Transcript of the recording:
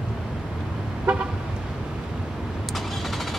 (no speech)